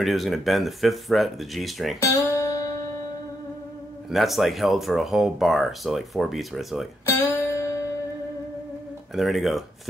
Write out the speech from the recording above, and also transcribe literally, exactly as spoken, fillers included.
We're gonna do is gonna bend the fifth fret of the G string. And that's like held for a whole bar, so like four beats worth. So like, and then we're gonna go.